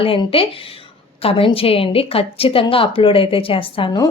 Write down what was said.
అంటే కమెంట్ చేయండి, ఖచ్చితంగా అప్లోడ్ అయితే చేస్తాను.